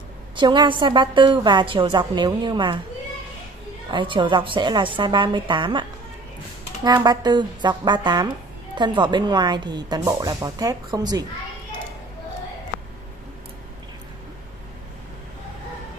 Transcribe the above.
Chiều ngang size 34 và chiều dọc nếu như mà chiều dọc sẽ là size 38 ạ. Ngang 34, dọc 38. Thân vỏ bên ngoài thì toàn bộ là vỏ thép không gỉ.